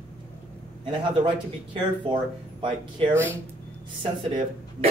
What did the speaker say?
And I have the right to be cared for by caring, sensitive,